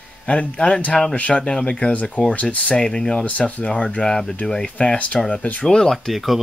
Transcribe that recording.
I didn't time to shut down because, of course, it's saving all the stuff to the hard drive to do a fast startup. It's really like the equivalent.